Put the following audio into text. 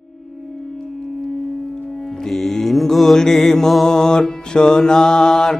দিনগুলি মোর সোনার।